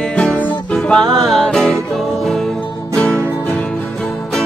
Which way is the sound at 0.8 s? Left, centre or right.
Centre.